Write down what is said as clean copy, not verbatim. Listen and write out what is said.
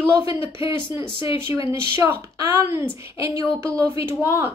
Love in the person that serves you in the shop and in your beloved one.